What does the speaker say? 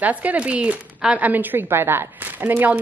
That's gonna be, I'm intrigued by that. And then y'all